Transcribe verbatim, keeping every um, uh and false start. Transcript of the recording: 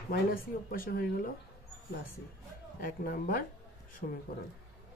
Minus E, ওপাশে হয়ে গেল প্লাস ই। এক নাম্বার সমীকরণ।